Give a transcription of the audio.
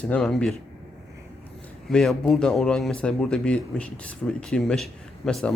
Hemen 1. Veya buradan oran mesela burada 1.70, 2.0, 2.25 mesela.